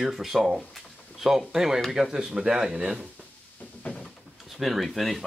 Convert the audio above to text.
Here for salt. So anyway, we got this medallion in. It's been refinished.